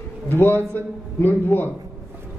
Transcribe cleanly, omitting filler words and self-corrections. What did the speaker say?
2002.